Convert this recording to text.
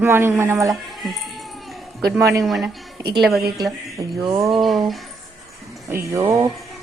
Morning म्हणा मला, good morning म्हणा. इकडं बघ, इकडं. अय्यो अय्यो.